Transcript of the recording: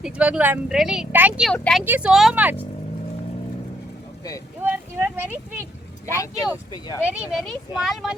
ನಿಜವಾಗ್ಲೂ I am really thank you, thank you so much. Okay. You are very sweet. Thank you. Speak, yeah. Very very small.